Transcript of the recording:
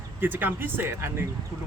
กิจกรรมพิเศษอันหนึ่งคุณลุง